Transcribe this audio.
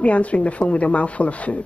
Be answering the phone with a mouthful of food.